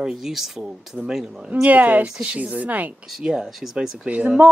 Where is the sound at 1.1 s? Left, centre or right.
Centre.